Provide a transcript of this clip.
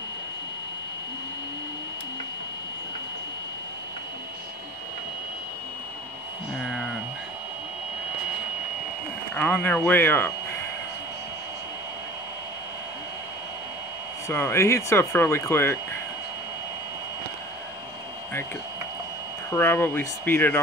And on their way up. So it heats up fairly quick. I could probably speed it up.